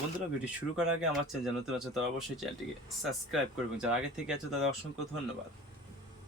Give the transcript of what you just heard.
বন্ধুরা, ভিডিও শুরু করার আগে আমার চ্যানেল যারা নতুন আছে তারা অবশ্যই চ্যানেলটিকে সাবস্ক্রাইব করবেন, যারা আগে থেকে আছে তাদের অসংখ্য ধন্যবাদ।